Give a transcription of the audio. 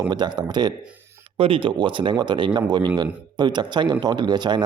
ส่งมาจากต่างประเทศ เพื่อที่จะอวดแสดงว่าตนเองร่ำรวยมีเงินไม่รู้จักใช้เงินทองที่เหลือใช้นั้น